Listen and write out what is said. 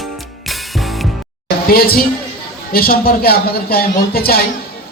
পেয়েছি। এ সম্পর্কে আপনাদেরকে আমি বলতে চাই।